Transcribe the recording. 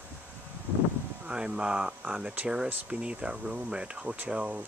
I'm on the terrace beneath our room at Hotel